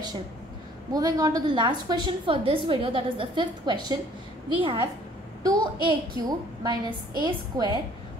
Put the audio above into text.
Moving on to the last question for this video, that is the fifth question. We have 2a cube minus a square.